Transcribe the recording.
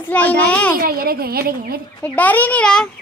Line है। ये देखें, ये देखें, ये डर ही नहीं रहा।